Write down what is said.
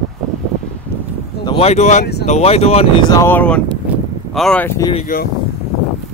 The white one is our one. All right, here we go.